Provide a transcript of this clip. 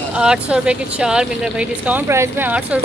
800 रुपये के 4 मिल रहे हैं भाई, डिस्काउंट प्राइस में 800।